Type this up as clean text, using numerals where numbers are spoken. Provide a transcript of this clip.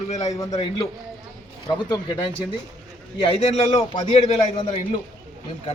500 ఇండ్లు ప్రభుత్వం కేటాయించింది. ఈ 5 ఏళ్లలో 17,500 ఇండ్లు మేము.